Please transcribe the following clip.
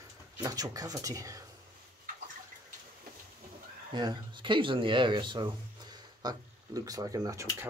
Natural cavity. Yeah, there's caves in the area, so that looks like a natural cavity.